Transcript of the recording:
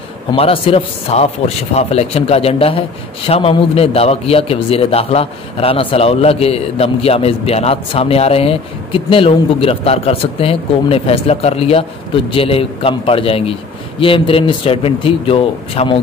हमारा सिर्फ साफ़ और शफाफ इलेक्शन का एजेंडा है। शाह महमूद ने दावा किया कि वज़ीर दाखिला राना सनाउल्लाह के धमकी आमेज़ बयानात सामने आ रहे हैं, कितने लोगों को गिरफ़्तार कर सकते हैं, कौम ने फैसला कर लिया तो जेलें कम पड़ जाएंगी। ये अहम तरीन स्टेटमेंट थी जो शाह महमूद।